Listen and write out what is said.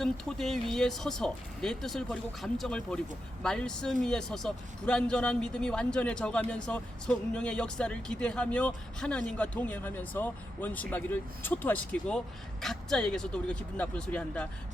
토대 위에 서서 내 뜻을 버리고 감정을 버리고 말씀 위에 서서 불완전한 믿음이 완전해져 가면서 성령의 역사를 기대하며 하나님과 동행하면서 원수마귀를 초토화시키고 각자에게서도 우리가 기분 나쁜 소리 한다.